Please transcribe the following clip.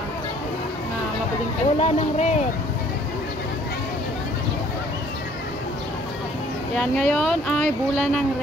Na mabalin ka. Bola ng red. Yan, ngayon ay bola ng